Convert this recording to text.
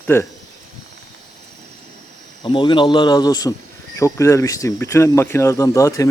De. Ama o gün Allah razı olsun. Çok güzel biçtim. Bütün makinelerden daha temiz.